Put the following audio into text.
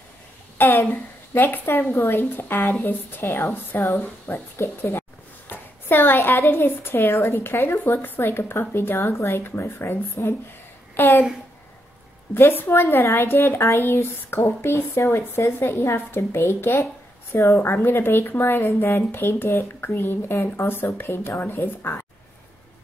And next I'm going to add his tail, so let's get to that. So I added his tail, and he kind of looks like a puppy dog, like my friend said. And this one that I did, I used Sculpey, so it says that you have to bake it. So I'm going to bake mine and then paint it green and also paint on his eye.